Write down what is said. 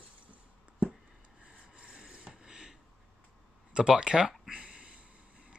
The Black Cat.